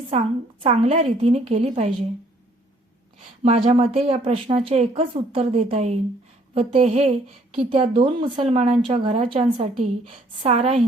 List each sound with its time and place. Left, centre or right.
0.6 s a woman's voice: right
3.2 s a woman's voice: right